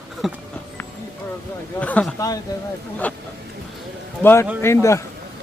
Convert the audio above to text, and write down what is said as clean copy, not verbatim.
But in the